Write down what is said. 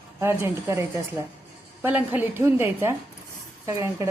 Urgent करायचा असला पलंगखाली ठेवून द्यायचा सगळ्यांकडे.